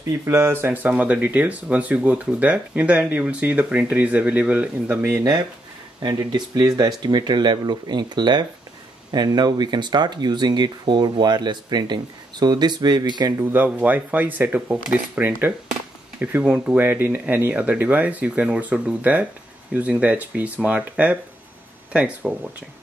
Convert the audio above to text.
HP Plus and some other details. Once you go through that, in the end you will see the printer is available in the main app and it displays the estimated level of ink left. And now we can start using it for wireless printing. So this way we can do the Wi-Fi setup of this printer. If you want to add in any other device, you can also do that using the HP Smart app. Thanks for watching.